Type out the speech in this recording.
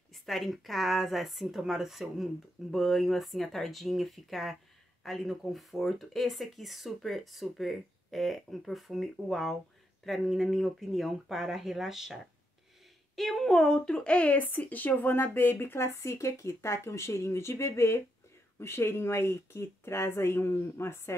Estar em casa, assim, tomar o seu um banho, assim, à tardinha, ficar ali no conforto. Esse aqui super, super é um perfume uau, pra mim, na minha opinião, para relaxar. E um outro é esse Giovanna Baby Classic aqui, tá? Que é um cheirinho de bebê, um cheirinho aí que traz aí uma certa